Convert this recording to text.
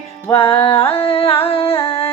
வா.